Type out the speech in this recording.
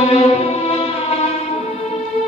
(no speech)